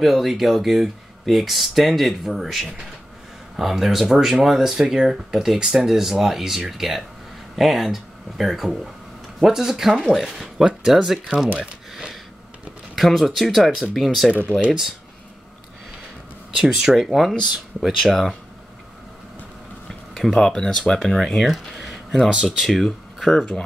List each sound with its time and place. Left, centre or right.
0.0 s speech: centre
11.3 s speech: right
11.6 s a sound: centre
12.9 s speech: centre
16.5 s speech: centre
19.9 s speech: centre
21.5 s speech: centre
22.7 s speech: centre
23.3 s speech: centre